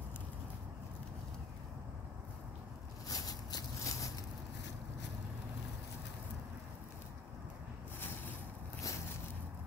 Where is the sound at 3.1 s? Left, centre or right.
Left.